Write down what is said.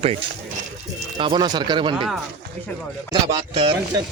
रुपये. आपण सरकार बंडे 72.